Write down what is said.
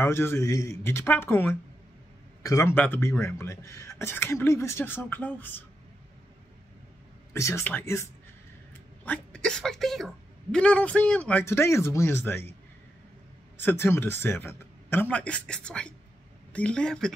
I was just get your popcorn, because I'm about to be rambling. I just can't believe it's just so close. It's just like, it's right there. You know what I'm saying? Like, today is Wednesday, September the 7th. And I'm like, it's right the 11th.